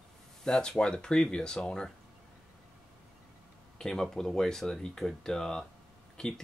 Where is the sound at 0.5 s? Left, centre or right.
Centre.